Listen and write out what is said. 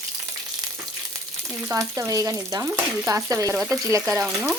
ఇవి కాస్త వేగనిద్దాం. ఇవి కాస్త వేగిన తర్వాత జీలకర్రను.